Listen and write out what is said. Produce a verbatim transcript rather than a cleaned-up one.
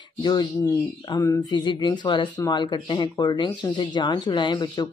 जो हम Fiji drinks वगैरह इस्तेमाल करते हैं, कोल्ड ड्रिंक्स, उनसे जान छुड़ाएँ बच्चों को।